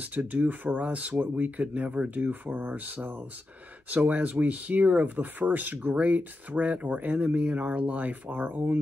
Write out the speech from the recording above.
To do for us what we could never do for ourselves. So as we hear of the first great threat or enemy in our life, our own